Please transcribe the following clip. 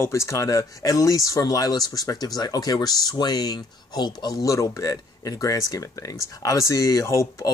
Hope is kind of, at least from Lilah's perspective, is like, okay, we're swaying Hope a little bit in the grand scheme of things. Obviously, Hope